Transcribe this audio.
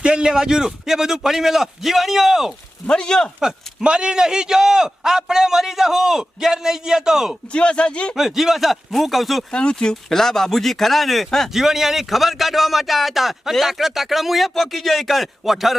તેલ લેવા જુરું એ બધું પડી મેલો. જીવાણીઓ મરી ગયો. મરી નહીં જો, આપણે મરી જવું, ઘેર નહીં જઈએ તો. જીવા સાજી. જીવા સર, હું કઉ છું. તને શું થયું? પેલા બાબુજી ખરા ને, જીવણિયાની ખબર કાઢવા માટે આયા હતા અને તાકડા તાકડા હું એ પોકી ગયો. કણ ઓઠર.